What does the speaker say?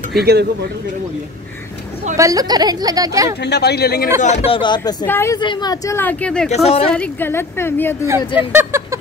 P के देखो, bottle गर्म हो रही है। पल्लू करंट लगा क्या? ठंडा पानी ले लेंगे नहीं तो आज बाहर पैसे। गाइस हिमाचल आके देखो, सारी गलत फहमियां दूर हो जाएंगी।